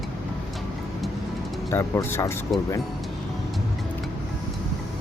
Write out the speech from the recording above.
তারপর সার্চ করবেন।